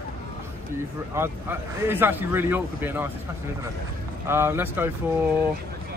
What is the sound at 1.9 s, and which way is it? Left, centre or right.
A man's voice, centre.